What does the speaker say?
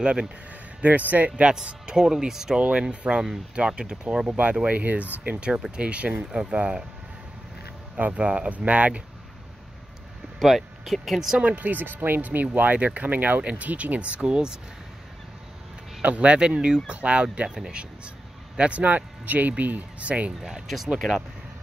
11. That's totally stolen from Dr. Deplorable, by the way, his interpretation of MAAG. But can someone please explain to me why they're coming out and teaching in schools 11 new cloud definitions? That's not JB saying that. Just look it up.